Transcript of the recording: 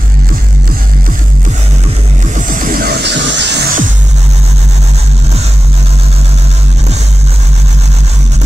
In our church.